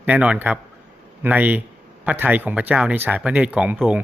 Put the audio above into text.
แน่นอนครับ ในพระทัยของพระเจ้าในสายพระเนตรของพระองค์